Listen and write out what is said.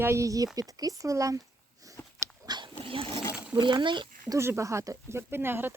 Я її підкислила. Бур'яни дуже багато. Якби не.